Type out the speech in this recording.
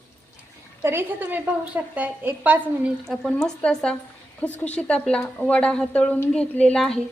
तर इथे तुम्ही पाहू शकताय, एक 5 मिनिट आपण मस्त असा खुसखुशीत आपला वडा हा तळून घेतलेला आहे.